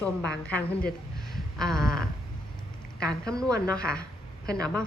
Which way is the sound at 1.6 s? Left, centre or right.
Centre.